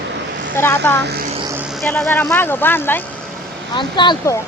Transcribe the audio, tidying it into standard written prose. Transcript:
तर आता त्याला जरा माग बांधलाय आणि चालतोय.